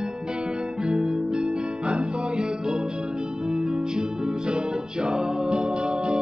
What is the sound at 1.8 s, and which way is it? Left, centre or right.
Music, right.